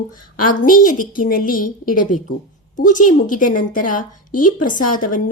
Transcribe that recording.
ಆಗ್ನೇಯ ದಿಕ್ಕಿನಲ್ಲಿ ಇಡಬೇಕು. ಪೂಜೆ ಮುಗಿದ ನಂತರ ಈ ಪ್ರಸಾದವನ್ನು.